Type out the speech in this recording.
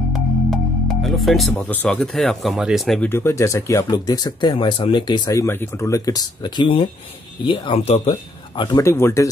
Hello friends, बहुत बहुत स्वागत है आपका हमारे इस नए वीडियो पर। जैसा कि आप लोग देख सकते हैं, हमारे सामने कई सारी micro controller kits रखी हुई हैं। ये आमतौर पर ऑटोमेटिक वोल्टेज